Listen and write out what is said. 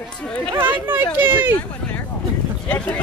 Hi, Mikey!